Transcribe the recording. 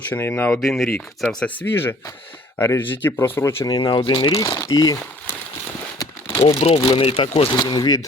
На один рік. Це все свіже. RGT просрочений на один рік і оброблений також він від.